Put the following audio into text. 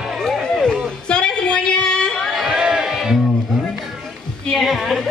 Sore semuanya. Oh, kan? Iya.